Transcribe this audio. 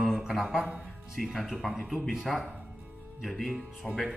Kenapa si ikan cupang itu bisa jadi sobek?